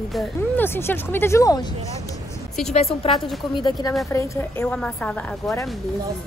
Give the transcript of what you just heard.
Eu senti cheiro de comida de longe. Se tivesse um prato de comida aqui na minha frente, eu amassava agora mesmo.